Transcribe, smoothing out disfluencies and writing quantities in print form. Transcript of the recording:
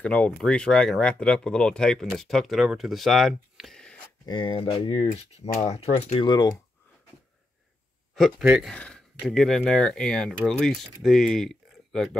An old grease rag and wrapped it up with a little tape and just tucked it over to the side. And I used my trusty little hook pick to get in there and release the